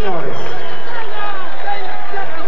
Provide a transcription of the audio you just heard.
Señores.